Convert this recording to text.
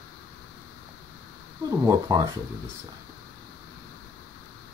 A little more partial to this side.